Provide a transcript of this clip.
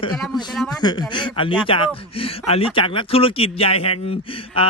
แต่ละมือแต่ละวันแต่ละ อันนี้จากนักธุรกิจใหญ่แห่ง